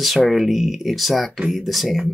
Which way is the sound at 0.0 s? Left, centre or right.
Centre.